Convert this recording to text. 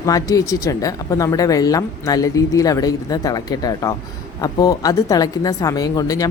മാറ്റി വെച്ചിട്ടുണ്ട്. അപ്പോൾ നമ്മുടെ വെള്ളം നല്ല രീതിയിൽ അവിടെ ഇരുന്ന് തിളക്കട്ടെ കേട്ടോ. അപ്പോൾ അത് തിളയ്ക്കുന്ന സമയം കൊണ്ട് ഞാൻ